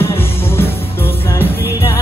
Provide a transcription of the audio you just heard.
Juntos al final.